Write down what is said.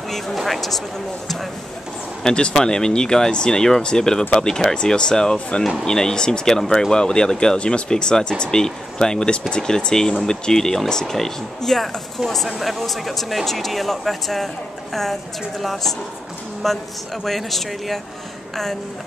We even practice with them all the time. And just finally, I mean, you guys, you know, you're obviously a bit of a bubbly character yourself, and, you know, you seem to get on very well with the other girls. You must be excited to be playing with this particular team and with Judy on this occasion. Yeah, of course, and I've also got to know Judy a lot better through the last month away in Australia, and